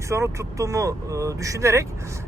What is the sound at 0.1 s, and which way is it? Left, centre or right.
Speech, centre.